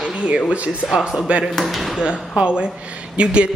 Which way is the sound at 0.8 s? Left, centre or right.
Centre.